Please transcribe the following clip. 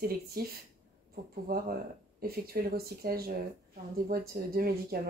Sélectif pour pouvoir effectuer le recyclage des boîtes de médicaments.